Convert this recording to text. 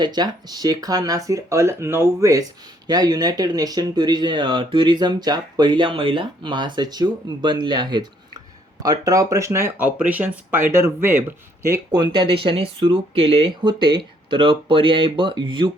देशाच्या शेखा नासिर अल नौवेस ह्या United nation टुरिझमच्या पहिल्या महिला महासचिव बनल्या आहेत. 18वा प्रश्न आहे, operation spider web हे कोणत्या देशाने सुरू केले होते? तर पर्याय ब.